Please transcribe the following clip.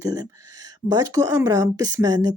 Батько Амрам, письменник.